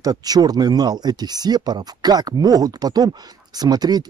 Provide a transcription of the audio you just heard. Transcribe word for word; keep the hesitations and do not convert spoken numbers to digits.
Этот черный нал этих сепаров, как могут потом смотреть.